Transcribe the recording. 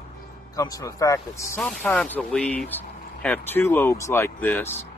Comes from the fact that sometimes the leaves have two lobes like this.